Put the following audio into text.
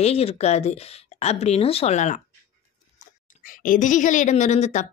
இருக்காது அப்படின்னு சொல்லலாம். எதிரிகளிடமிருந்து.